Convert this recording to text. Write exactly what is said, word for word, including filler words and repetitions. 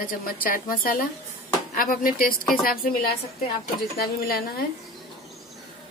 चम्मच चाट मसाला। आप अपने टेस्ट के हिसाब से मिला सकते हैं, आपको जितना भी मिलाना है।